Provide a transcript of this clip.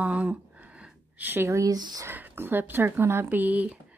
Shayleigh's clips are gonna be.